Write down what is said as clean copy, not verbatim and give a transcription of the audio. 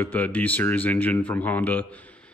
With the D-Series engine from Honda.